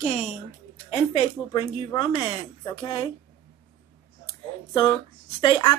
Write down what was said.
And faith will bring you romance, okay? So stay